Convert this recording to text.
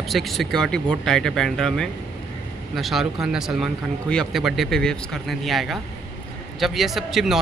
सबसे सिक्योरिटी बहुत टाइट है बांद्रा में, ना शाहरुख खान ना सलमान खान कोई अपने बर्थडे पे वेव्स करने नहीं आएगा। जब ये सब चीज़।